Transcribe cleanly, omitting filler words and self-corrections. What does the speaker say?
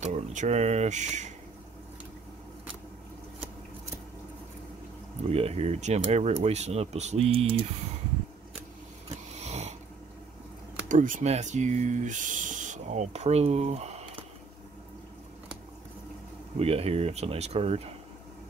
Throw it in the trash. We got here Jim Everett wasting up a sleeve. Bruce Matthews, All Pro. We got here, it's a nice card.